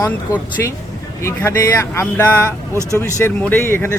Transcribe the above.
বন্ধ করছি। এখানে আমরা পোস্ট অফিসের মোড়েই এখানে।